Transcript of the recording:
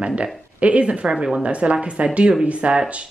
It. It isn't for everyone though, so like I said, do your research.